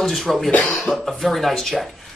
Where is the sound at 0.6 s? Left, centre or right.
Centre.